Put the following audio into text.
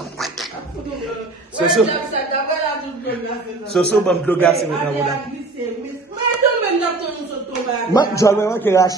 Soso. Soso banm dlo glase met nan bouda. Mwen tonbe m tap tann ou sot tonbe atè. Mwen djòl mwen manke rache.